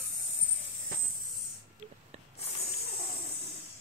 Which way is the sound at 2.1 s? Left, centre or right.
Right.